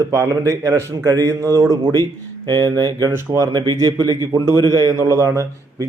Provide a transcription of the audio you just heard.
Parliament election കഴിയുന്നതോടുകൂടി Ganesh കുമാറിനെ BJPയിലേക്ക് കൊണ്ടുവരിക എന്നുള്ളതാണ്.